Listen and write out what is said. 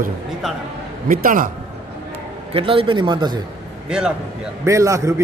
મિતાણા. મિતાણા. કેટલા રૂપિયાની માનતા છે? 2 લાખ રૂપિયા. 2 લાખ રૂપિયા.